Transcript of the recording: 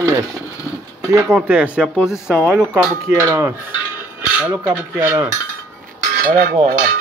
Mexe. O que acontece? A posição. Olha o cabo que era antes. Olha o cabo que era antes. Olha agora, ó.